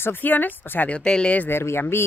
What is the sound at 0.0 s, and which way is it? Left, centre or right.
Speech, left.